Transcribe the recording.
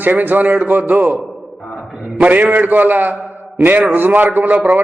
క్షమించమని వేడుకోవద్దు. మరి ఏం వేడుకోవాలా? నేను రుజుమార్గంలో.